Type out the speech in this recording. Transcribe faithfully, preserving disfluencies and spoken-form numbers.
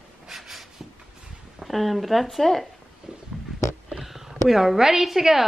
Um, but that's it. We are ready to go.